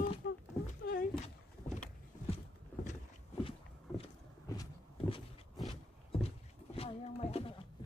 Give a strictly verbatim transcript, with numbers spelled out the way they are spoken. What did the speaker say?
Sayang may ano.